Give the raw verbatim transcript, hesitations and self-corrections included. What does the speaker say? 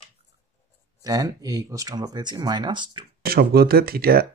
Tan A equals to আমরা পেয়েছি minus two. সবগুলোতে থিটা।